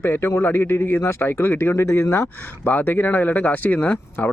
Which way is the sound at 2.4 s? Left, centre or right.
Left.